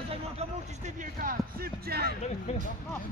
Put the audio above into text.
Musisz ty biegać! Szybciej!